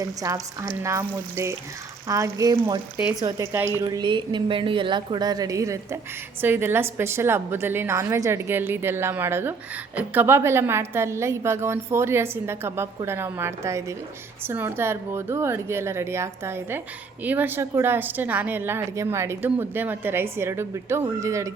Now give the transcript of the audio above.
Chops, ಅನ್ನ, ಮುದ್ದೆ, ಹಾಗೆ ಮೊಟ್ಟೆ, ಸೌತೆಕಾಯಿ, ಈರುಳ್ಳಿ, ನಿಂಬೆಹಣ್ಣು ಎಲ್ಲ ಕೂಡ ರೆಡಿ ಇರುತ್ತೆ. ಸೊ ಇದೆಲ್ಲ ಸ್ಪೆಷಲ್ ಹಬ್ಬದಲ್ಲಿ ನಾನ್ ವೆಜ್ ಅಡುಗೆಯಲ್ಲಿ ಇದೆಲ್ಲ ಮಾಡೋದು. ಕಬಾಬ್ ಎಲ್ಲ ಮಾಡ್ತಾ ಇರಲಿಲ್ಲ. ಇವಾಗ ಒಂದು 4 ಇಯರ್ಸಿಂದ ಕಬಾಬ್ ಕೂಡ ನಾವು ಮಾಡ್ತಾ ಇದ್ದೀವಿ. ಸೊ ನೋಡ್ತಾ ಇರ್ಬೋದು, ಅಡುಗೆ ಎಲ್ಲ ರೆಡಿ ಆಗ್ತಾ ಇದೆ. ಈ ವರ್ಷ ಕೂಡ ಅಷ್ಟೇ, ನಾನೇ ಎಲ್ಲ ಅಡುಗೆ ಮಾಡಿದ್ದು. ಮುದ್ದೆ ಮತ್ತು ರೈಸ್ ಎರಡು ಬಿಟ್ಟು ಉಳಿದಿದ್ದ ಅಡುಗೆ.